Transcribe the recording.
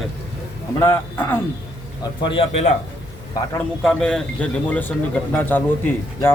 હમણાં અઠવાડિયા પહેલાં પાટણ મુકામે જે ડેમોલેશનની ઘટના ચાલુ હતી, ત્યાં.